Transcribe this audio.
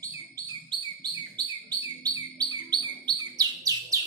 (no speech)